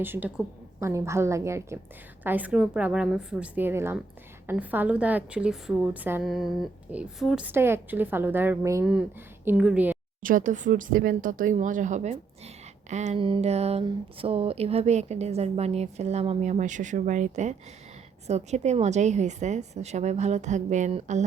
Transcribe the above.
খুব মানে ভালো লাগে আর কি। তো আইসক্রিমের উপর আবার আমি ফ্রুটস দিয়ে দিলাম। And falooda actually fruits and ফ্রুটসটাই actually ফালুদার main ingredient. যত ফ্রুটস দেবেন ততই মজা হবে। অ্যান্ড সো এভাবেই একটা ডেজার্ট বানিয়ে ফেললাম আমি আমার শ্বশুর বাড়িতে। সো খেতে মজাই হয়েছে। সো সবাই ভালো থাকবেন। আল্লাহ।